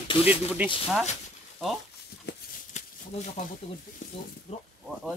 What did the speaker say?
Dudid mo ni. Ha? Oh? Huwag ka pabutugod bro.